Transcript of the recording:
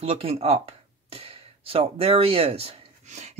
looking up. So there he is.